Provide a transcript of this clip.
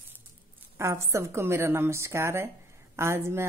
आप सबको मेरा नमस्कार है। आज मैं